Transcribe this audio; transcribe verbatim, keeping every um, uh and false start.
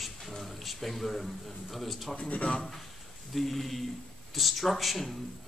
uh, Spengler and, and others talking about the destruction.